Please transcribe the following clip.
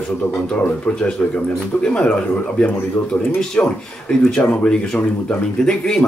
Sotto controllo il processo del cambiamento climatico, abbiamo ridotto le emissioni, riduciamo quelli che sono i mutamenti del clima.